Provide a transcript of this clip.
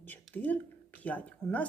4, 5. У нас